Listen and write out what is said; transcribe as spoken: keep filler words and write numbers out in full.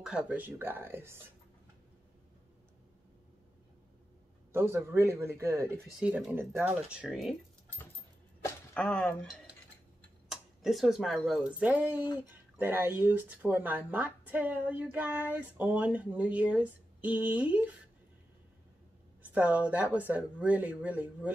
Covers, you guys. Those are really, really good if you see them in the Dollar Tree. Um, this was my rosé that I used for my mocktail, you guys, on New Year's Eve. So that was a really, really, really